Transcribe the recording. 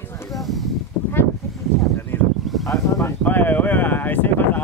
Wait, wait, I say first.